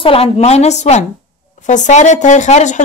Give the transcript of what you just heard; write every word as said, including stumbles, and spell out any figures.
عند minus one، فصارت هاي خارج.